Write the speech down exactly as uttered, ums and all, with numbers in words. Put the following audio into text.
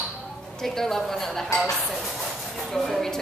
Take their loved one out of the house and before we took.